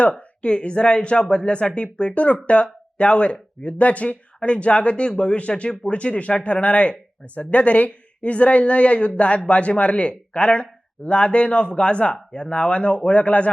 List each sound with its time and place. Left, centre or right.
0.0 s speech: left